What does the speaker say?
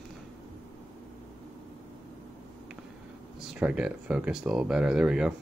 Let's try to get focused a little better. There we go.